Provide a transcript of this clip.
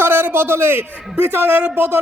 বদলে, বিচারের বদলে।